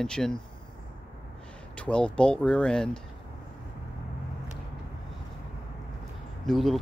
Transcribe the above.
Suspension, 12 bolt rear end, new little